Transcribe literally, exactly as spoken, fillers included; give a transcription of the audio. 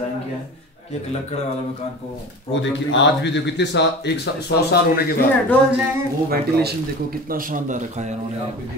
किया है कि एक लकड़ वाला मकान को वो देखिए आज भी देखो कितने साल, एक सा, सौ साल होने के बाद वो वेंटिलेशन देखो कितना शानदार रखा है उन्होंने।